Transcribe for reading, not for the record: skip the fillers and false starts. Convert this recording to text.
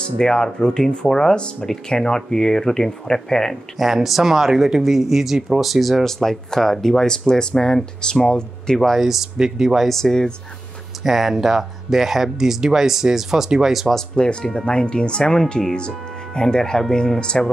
They are routine for us, but it cannot be a routine for a parent. And some are relatively easy procedures like device placement, small device, big devices. And they have these devices. First device was placed in the 1970s, and there have been several.